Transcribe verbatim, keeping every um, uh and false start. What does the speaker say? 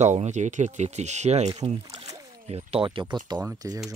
Tàu nó chỉ thiết chỉ chỉ xe ấy không giờ to cho bắt to nó chỉ.